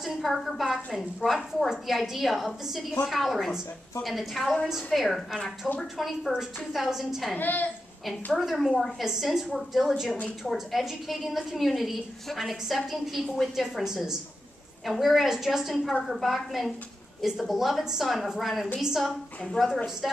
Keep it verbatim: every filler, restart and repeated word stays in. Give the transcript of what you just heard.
Parker Bachman brought forth the idea of the City of Tolerance and the Tolerance Fair on October twenty-first, two thousand ten, and furthermore has since worked diligently towards educating the community on accepting people with differences. And whereas Justin Parker Bachman is the beloved son of Ron and Lisa and brother of Steph.